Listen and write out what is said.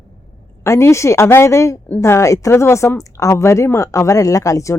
അനീഷ്, അതായത് ഇത്ര ദിവസം അവരല്ല കളിച്ചോണ്ട്.